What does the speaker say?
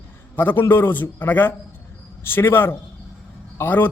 11వ రోజు అనగా శనివారం 6వ.